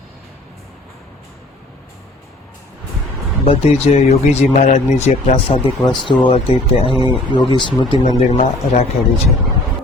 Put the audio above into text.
બધી જ યોગીજી મહારાજની જે પ્રાસાદિક વસ્તુઓ હતી તે અહીં યોગી સ્મૃતિ મંદિરમાં રાખેલી છે.